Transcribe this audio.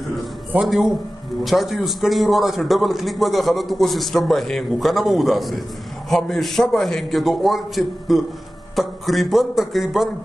خوند یې و چا چې یوز کړي وروره، چې ډبل کلیک به د غلط وکړو، سیستم به هینګ و که نه به و، داسې همیشه به هینګ کېدو. او چې تقریبا.